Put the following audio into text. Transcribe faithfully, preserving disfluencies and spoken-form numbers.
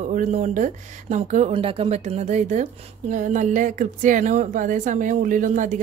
ഉഴുന്നുകൊണ്ട് നമുക്ക് ഉണ്ടാക്കാൻ പറ്റുന്നത്. ഇത് നല്ല ക്രിപ്സിയാണ്, അതേസമയം ഉള്ളിലൊന്നും അധികം.